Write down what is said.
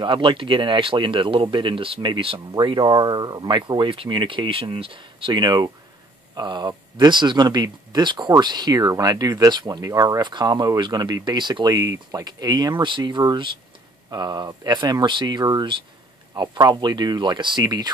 I'd like to get in actually into a little bit into maybe some radar or microwave communications. So, you know, this is going to be, this course here, when I do this one, the RFCOMM is going to be basically like AM receivers, FM receivers. I'll probably do like a CB